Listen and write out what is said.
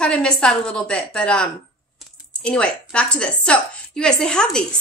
Kind of missed that a little bit, but anyway, back to this. So you guys, they have these.